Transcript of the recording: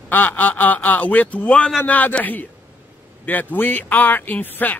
with one another here, that we are in fact.